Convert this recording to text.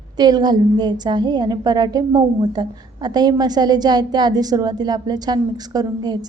तेल घालून घ्यायचं आहे आणि पराठे मऊ होतात. आता हे मसाले जे आहेत ते आधी सुरुवातीला आपले छान मिक्स करून घ्यायचं.